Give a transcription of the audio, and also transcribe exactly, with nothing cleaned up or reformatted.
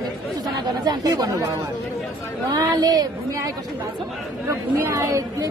सूचना गर्न चाहन्छौँ। के भन्नुभयो उहाँले? उहाँले भूमि आयोग गठन भएको छ र भूमि आयोगले।